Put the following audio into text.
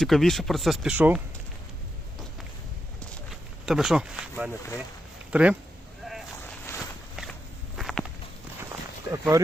Цікавіше, процес пішов. Тебе що? У мене три. Три? Акваріум.